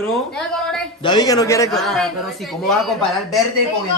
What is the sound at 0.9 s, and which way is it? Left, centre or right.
A man's voice, centre.